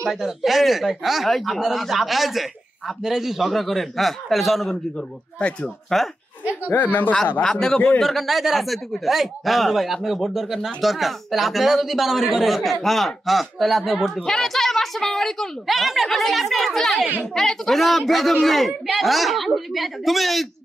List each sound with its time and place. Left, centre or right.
0.1 s speech: centre
5.9 s speech: centre
6.7 s speech: left
7.4 s a woman's voice: centre
15.6 s speech: centre